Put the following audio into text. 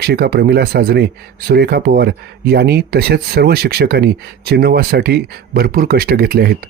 शिक्षिका प्रमिला साजने, सुरेखा पवार यांनी तसेच सर्व शिक्षकांनी चिन्हवाससाठी भरपूर कष्ट घेतले आहेत.